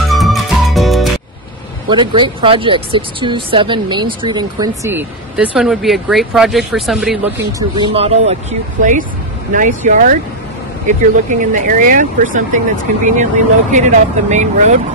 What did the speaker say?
What a great project, 627 Main Street in Quincy. This one would be a great project for somebody looking to remodel a cute place. Nice yard. If you're looking in the area for something that's conveniently located off the main road,